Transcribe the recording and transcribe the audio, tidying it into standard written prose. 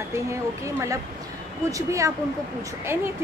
आते हैं, ओके, मतलब कुछ भी आप उनको पूछो, एनीथिंग।